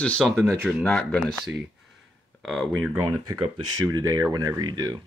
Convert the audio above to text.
This is something that you're not going to see when you're going to pick up the shoe today or whenever you do.